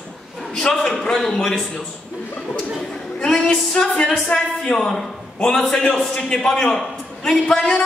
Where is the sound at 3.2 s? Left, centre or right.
Centre.